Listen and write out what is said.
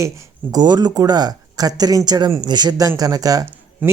గోర్లు కూడా కత్తిరించడం నిషిద్ధం కనుక.